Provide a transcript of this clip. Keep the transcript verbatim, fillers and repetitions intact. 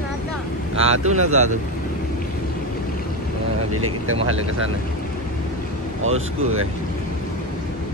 Ah, tu Nazar tu. Ah, bilik kita menghala ke sana. Old school guys.